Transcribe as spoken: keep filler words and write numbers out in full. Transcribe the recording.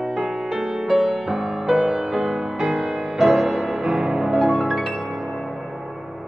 (no speech)